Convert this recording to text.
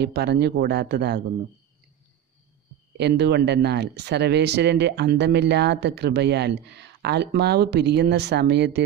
പറഞ്ഞുകൂടാത്തതാകുന്നു. എന്തുകൊണ്ടെന്നാൽ സർവേശ്വരന്റെ അന്തമില്ലാത്ത കൃപയാൽ ആത്മാവ് പിരിയുന്ന സമയത്തെ